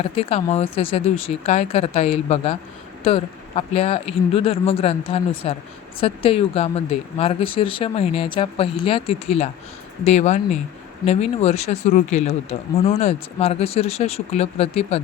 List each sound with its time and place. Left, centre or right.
0.0 s speech: centre